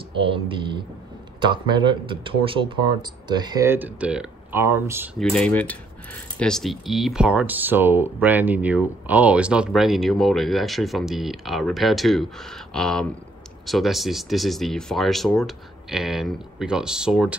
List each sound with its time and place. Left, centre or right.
0.1 s speech: centre